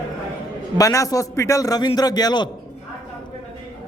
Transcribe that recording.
Banas hospital, Ravindra Gehlot.